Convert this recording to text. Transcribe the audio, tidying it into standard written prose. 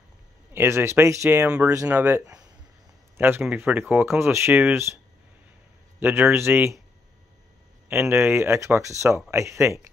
Is a Space Jam version of it. That's going to be pretty cool. It comes with shoes, the jersey, and the Xbox itself, I think.